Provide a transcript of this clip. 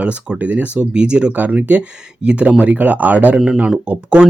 ಕಳಿಸ್ಕೊಟ್ಟಿದ್ದೀನಿ. So busy ಇರೋ ಕಾರಣಕ್ಕೆ ಈ ಥರ ಮರಿಗಳ ಆರ್ಡರನ್ನು ನಾನು ಒಪ್ಕೊಂಡು.